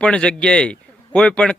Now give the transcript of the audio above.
પણ જગ્યાએ કોઈ પણ.